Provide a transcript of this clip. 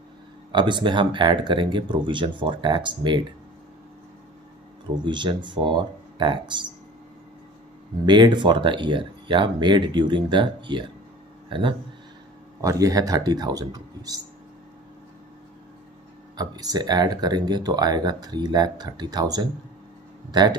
अब इसमें हम ऐड करेंगे provision for tax made, provision for tax made for the year या made during the year, है ना, और ये है 30,000 रुपीज़। अब इसे ऐड करेंगे तो आएगा 3,30,000। That